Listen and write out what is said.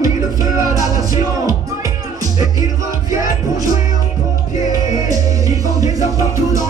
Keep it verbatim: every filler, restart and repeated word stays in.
Mis le feu à la nation et ils reviennent pour jouer aux pompiers. Ils vendent des armes partout dans